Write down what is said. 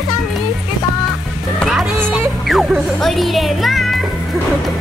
さん見つけた。あれ降りれます。